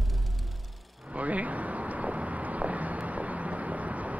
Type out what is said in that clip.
Okay.